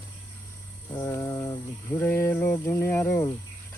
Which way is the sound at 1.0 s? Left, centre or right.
Left.